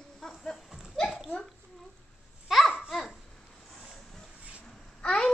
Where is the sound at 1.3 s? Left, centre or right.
Left.